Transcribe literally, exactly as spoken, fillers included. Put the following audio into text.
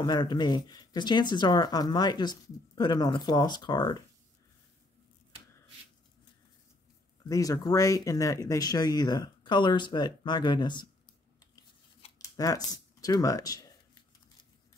Matter to me, because chances are I might just put them on a floss card. These are great in that they show you the colors, but my goodness, that's too much.